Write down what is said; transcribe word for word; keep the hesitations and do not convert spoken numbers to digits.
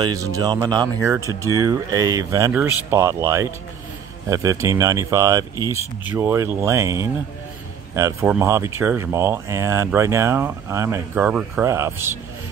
Ladies and gentlemen, I'm here to do a vendor spotlight at fifteen ninety-five East Joy Lane at Fort Mojave Treasure Mall. And right now I'm at Garber Crafts.